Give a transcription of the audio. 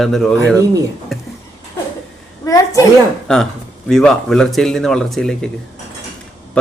രോഗം ഏതാ? അനീമിയ. വിളർച്ച. അറിയാം. ആ, വിവ, വിളർച്ചയിൽ നിന്ന് വളർച്ചയിലേക്കൊക്കെ.